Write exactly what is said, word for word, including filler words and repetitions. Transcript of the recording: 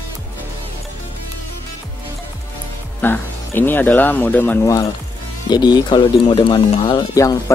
Nah, ini adalah mode manual. Jadi kalau di mode manual yang